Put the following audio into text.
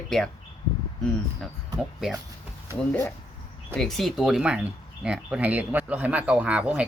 8 68เบิ่งเด้อ เลข4ตัวนี่มานี่เนี่ยเพิ่นให้เลขมาเราให้มา95ผมให้